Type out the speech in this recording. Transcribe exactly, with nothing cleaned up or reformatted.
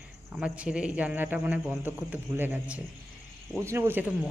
আমার ছেলে এই জানলাটা মানে বন্ধ করতে ভুলে গেছে, ওই জন্য বলছি এত।